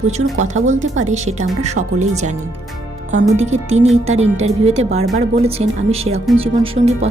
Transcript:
প্রচুর কথা বলতে পারে সেটা আমরা সকলেই জানি। অন্যদিকে তিনি তার ইন্টারভিউতে বারবার বলেছেন, আমি সেরকম জীবনসঙ্গী।